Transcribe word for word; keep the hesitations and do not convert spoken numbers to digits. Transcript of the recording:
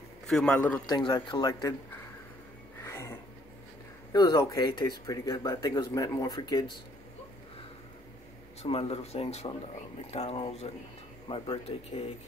A few of my little things I collected. It was okay, it tasted pretty good, but I think it was meant more for kids. Some of my little things from the McDonald's and my birthday cake.